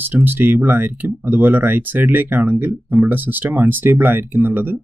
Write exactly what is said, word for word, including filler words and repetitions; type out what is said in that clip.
System stable ആയിരിക്കും. അതുപോലെ right സൈഡിലേക്കാണെങ്കിൽ നമ്മുടെ സിസ്റ്റം അൺസ്റ്റേബിൾ ആയിരിക്കും എന്നുള്ളത്.